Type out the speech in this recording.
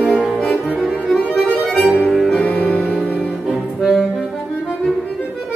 (no speech)